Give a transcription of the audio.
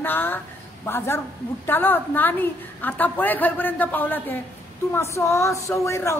ना बाजार बुडटालोच ना न्ही, आतां पळय खंय पर्यंत पावला ते. तूं मातसो वयर राव.